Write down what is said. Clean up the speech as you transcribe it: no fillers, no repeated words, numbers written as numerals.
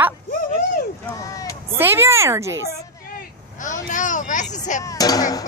Save your energies. Oh no, Russ is hip.